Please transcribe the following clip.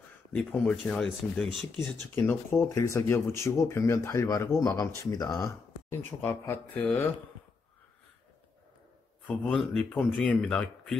리폼을 진행하겠습니다. 여기 식기세척기 넣고 대리석 이어붙이고 벽면 타일 바르고 마감 칩니다. 신축 아파트 부분 리폼 중입니다.